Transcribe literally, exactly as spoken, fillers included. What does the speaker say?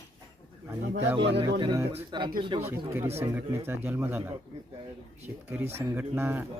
आणि त्या वणव्यातूनच शेतकरी संघटनेचा जन्म झाला. शेतकरी संघटना.